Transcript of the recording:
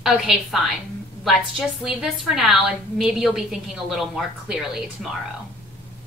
Okay, fine. Let's just leave this for now, and maybe you'll be thinking a little more clearly tomorrow.